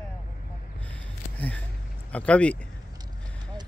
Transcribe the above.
아까비.